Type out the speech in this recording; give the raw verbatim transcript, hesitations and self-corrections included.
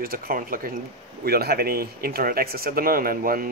Use the current location. We don't have any internet access at the moment. When